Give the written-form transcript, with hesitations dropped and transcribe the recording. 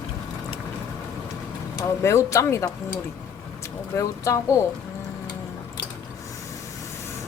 매우 짭니다, 국물이. 매우 짜고.